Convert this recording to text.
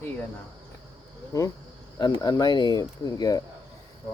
ที่แล้วนะ หืมอันไม่นี่เพิ่งจะ